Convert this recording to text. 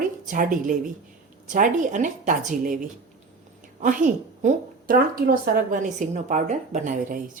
જાડી લેવી, જાડી અને તાજી લેવી. અહીં હું 3 કિલો સરગવાની સિંગનો પાવડર બનાવી રહી છું.